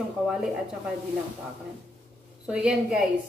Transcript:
Kawali at saka dinakdakan. So, yan guys.